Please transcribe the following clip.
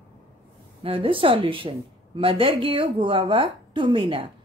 Now the solution. Mother gave guava to Meena.